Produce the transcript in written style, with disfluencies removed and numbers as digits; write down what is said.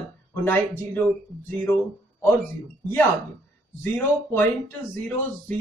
और 9 0 0 और 0, ये आ गया 0.000।